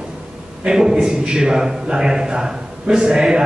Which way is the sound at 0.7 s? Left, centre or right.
Centre.